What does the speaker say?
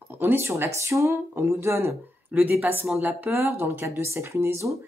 On est sur l'action, on nous donne le dépassement de la peur dans le cadre de cette lunaison.